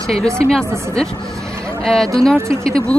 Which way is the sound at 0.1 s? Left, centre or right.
Centre.